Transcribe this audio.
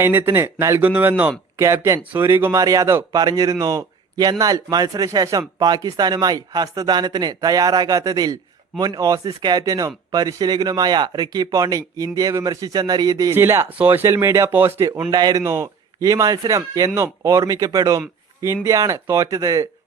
സൈന്യത്തിന് നൽകുന്നുവെന്നും ക്യാപ്റ്റൻ സൂര്യകുമാർ യാദവ് പറഞ്ഞിരുന്നു. എന്നാൽ മത്സരശേഷം പാകിസ്ഥാനുമായി ഹസ്തദാനത്തിന് തയ്യാറാകാത്തതിൽ മുൻ ഓസീസ് ക്യാപ്റ്റനും പരിശീലകനുമായ റിക്കി പോണ്ടിംഗ് ഇന്ത്യയെ വിമർശിച്ചെന്ന രീതിയിൽ ചില social media post ഉണ്ടായിരുന്നു. ഈ മത്സരം എന്നും ഓർമ്മിക്കപ്പെടും. ഇന്ത്യയാണ് തോറ്റത്.